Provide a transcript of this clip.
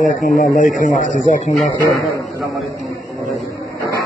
حياكم الله، الله يكرمك، جزاكم الله خير. السلام عليكم.